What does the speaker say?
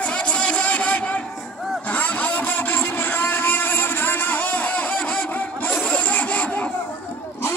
आप लोगों को किसी प्रकार की असुविधा न हो।